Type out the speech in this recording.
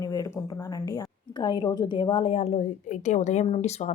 వేడుకుంటున్నానండి. ఇంకా ఈరోజు దేవాలయాల్లో అయితే ఉదయం నుండి స్వామి.